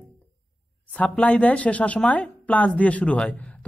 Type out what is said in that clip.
Supply দেয়, সে সবসময় plus দিয়ে শুরু হয়। তো।